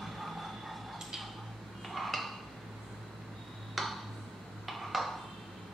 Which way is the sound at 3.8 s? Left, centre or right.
Centre.